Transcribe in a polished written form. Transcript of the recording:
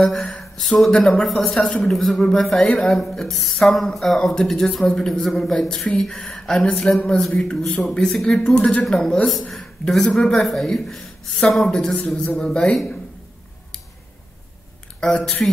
So the number first has to be divisible by 5, and its sum of the digits must be divisible by 3, and its length must be 2. So basically two digit numbers divisible by 5, sum of digits divisible by 3.